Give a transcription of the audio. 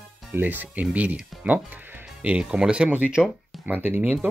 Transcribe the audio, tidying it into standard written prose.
les envidia, ¿no? Como les hemos dicho, mantenimiento.